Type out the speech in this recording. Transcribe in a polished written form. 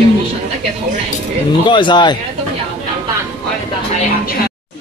順德嘅土鯪魚。唔該晒。都有簡單，我哋就係啊。